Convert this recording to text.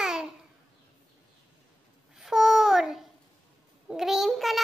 4. Green color.